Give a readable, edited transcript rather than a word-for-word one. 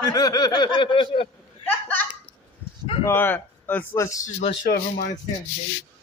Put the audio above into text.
All right, let's show everyone Sam's gate.